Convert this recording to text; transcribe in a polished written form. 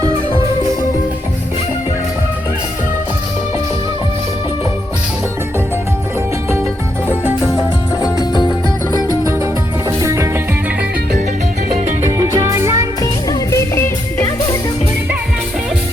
জল আনতে নদীতে যাবো দুপুর বেলাতে।